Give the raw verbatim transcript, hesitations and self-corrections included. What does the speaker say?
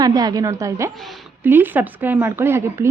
ಮಾಡದೆ ಹಾಗೆ ನೋಡ್ತಾ ಇದ್ದೆ, ಪ್ಲೀಸ್ ಸಬ್ಸ್ಕ್ರೈಬ್ ಮಾಡ್ಕೊಳ್ಳಿ. ಹಾಗೆ ಪ್ಲೀಸ್.